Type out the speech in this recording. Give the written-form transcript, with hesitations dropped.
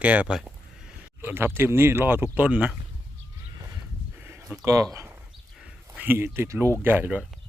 ก้ไป ส่วนทับทิมนี่รอทุกต้นนะ แล้วก็ มีติดลูกใหญ่ด้วย